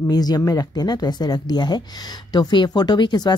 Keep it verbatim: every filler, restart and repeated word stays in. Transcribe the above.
Museum में रखते हैं ना, तो ऐसे रख दिया है। तो फिर फोटो भी खिंचवा।